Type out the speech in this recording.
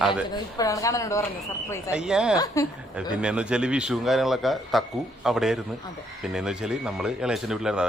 ഇപ്പോഴാണ് കണ്ണനോട് പറഞ്ഞത് സർപ്രൈസ്. അയ്യാ, പിന്നെന്ന് വെച്ചാല് വിഷുവും കാര്യങ്ങളൊക്കെ തക്കു അവിടെയായിരുന്നു. പിന്നെന്ന് വെച്ചാല് നമ്മള് ഇളയച്ചന്റെ വീട്ടിലായിരുന്നു.